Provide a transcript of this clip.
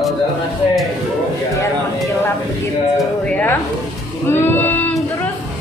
Biar mengkilap begitu ya. Terus.